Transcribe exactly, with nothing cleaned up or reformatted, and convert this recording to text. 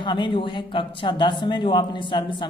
हमें जो है कक्षा दस में जो आपने सर्व।